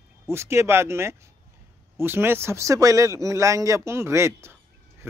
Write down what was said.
उसके बाद में उसमें सबसे पहले मिलाएंगे अपन रेत।